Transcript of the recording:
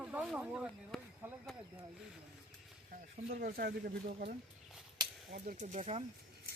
হ্যাঁ, সুন্দর করে চারিদিকে ভিডিও করেন, আমাদেরকে দেখান।